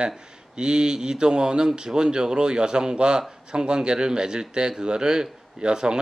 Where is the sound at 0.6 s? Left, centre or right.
Right.